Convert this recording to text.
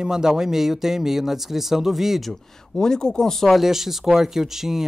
Mandar um e-mail, tem e-mail na descrição do vídeo. O único console Xcore que eu tinha